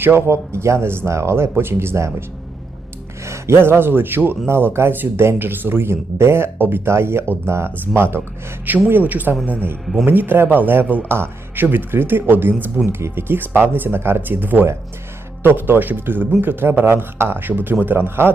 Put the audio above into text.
Чого, я не знаю, але потім дізнаємось. Я зразу лечу на локацію Dangerous Ruin, де обітає одна з маток. Чому я лечу саме на неї? Бо мені треба level А, щоб відкрити один з бункерів, яких спавниться на карті двоє. Тобто, щоб відкрити бункер, треба ранг А. Щоб отримати ранг А,